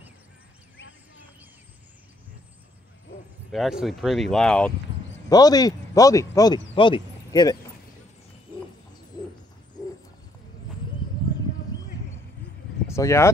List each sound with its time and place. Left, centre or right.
3.5 s speech: centre
5.3 s speech: centre
12.8 s speech: centre